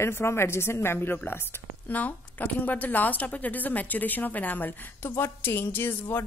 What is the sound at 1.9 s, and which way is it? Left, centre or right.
Speech, left.